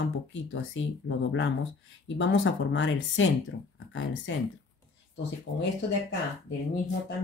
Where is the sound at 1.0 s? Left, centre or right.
Left.